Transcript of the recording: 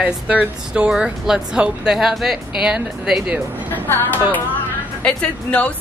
Guys, third store, let's hope they have it, and they do. Boom. It said no.